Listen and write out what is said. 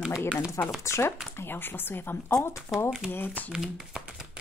Numer 1, 2 lub 3. A ja już losuję Wam odpowiedzi.